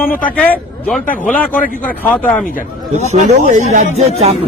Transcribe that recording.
মমতাকে জলটা ঘোলা করে কি করে খাওয়াতে হয় আমি জানি। এই রাজ্যে।